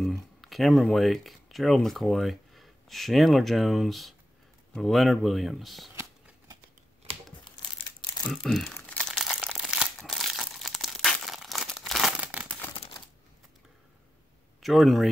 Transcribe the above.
Cameron Wake, Gerald McCoy, Chandler Jones, Leonard Williams. Jordan